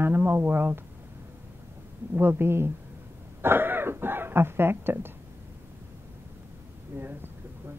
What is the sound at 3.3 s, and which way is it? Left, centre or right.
Throat clearing, right.